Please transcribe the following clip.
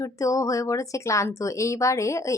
ছুটতে ও হয়ে পড়েছে ক্লান্ত। এইবারে।